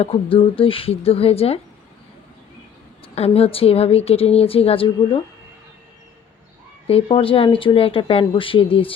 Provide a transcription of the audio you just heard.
খুব দ্রুতই সিদ্ধ হয়ে যায়। আমি হচ্ছে এভাবেই কেটে নিয়েছি গাজরগুলো। তো এই পর্যায়ে আমি চুলে একটা প্যান বসিয়ে দিয়েছি।